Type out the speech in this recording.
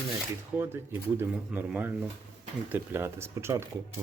Не підходить, і будемо нормально утепляти. Спочатку.